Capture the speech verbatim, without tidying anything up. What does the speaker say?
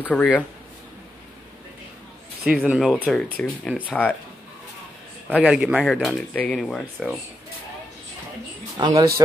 Korea. She's in the military too, and it's hot. I gotta get my hair done today anyway, so I'm gonna show.